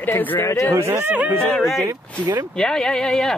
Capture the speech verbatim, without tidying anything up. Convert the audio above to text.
It is. There it is. Who's this? Who's that? Right. Did you get him? Did you get him? Yeah, yeah, yeah, yeah.